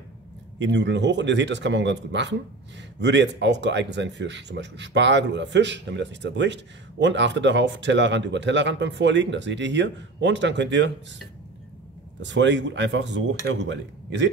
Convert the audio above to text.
Heben die Nudeln hoch und ihr seht, das kann man ganz gut machen. Würde jetzt auch geeignet sein für zum Beispiel Spargel oder Fisch, damit das nicht zerbricht. Und achtet darauf, Tellerrand über Tellerrand beim Vorlegen, das seht ihr hier. Und dann könnt ihr das Vorlegegut einfach so herüberlegen. Ihr seht,